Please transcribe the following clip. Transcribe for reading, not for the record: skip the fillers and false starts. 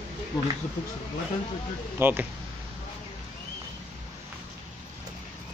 No, this is a bookstore. Oke.